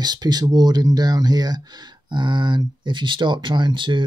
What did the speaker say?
This piece of warding down here, and if you start trying to